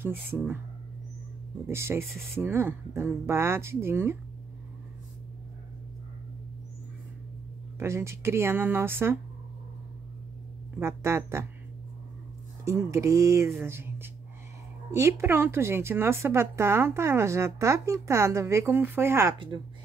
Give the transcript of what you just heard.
Aqui em cima. Vou deixar isso assim, não, dando batidinha. Pra gente criando a nossa batata inglesa, gente. E pronto, gente, nossa batata, ela já tá pintada. Vê como foi rápido.